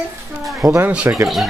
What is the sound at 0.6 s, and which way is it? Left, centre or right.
Speech, centre.